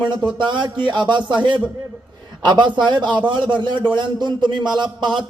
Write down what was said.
म्हणत होता की आबासाहेब, आबासाहेब, आभाळ भरल्या डोळ्यांतून तुम्ही मला पाहत.